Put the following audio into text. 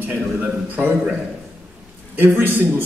10 or 11 program, every single